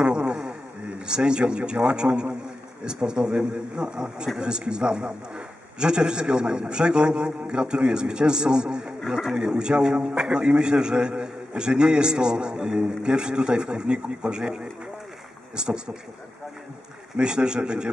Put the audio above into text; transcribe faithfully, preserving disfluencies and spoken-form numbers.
Sędziom, działaczom sportowym, no a przede wszystkim Wam. Życzę wszystkiego najlepszego, gratuluję zwycięzcom, gratuluję udziału, no i myślę, że, że nie jest to pierwszy tutaj w Kórniku, jest to, myślę, że będziemy.